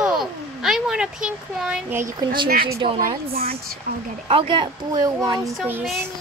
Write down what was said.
I want a pink one. Yeah, you can choose your donuts. What one you want, I'll get it. I'll get blue one, please.